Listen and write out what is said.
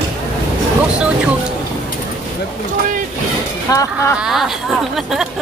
국수 조기. 쫄기. 아.